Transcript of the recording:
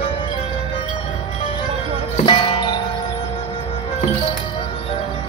(no speech)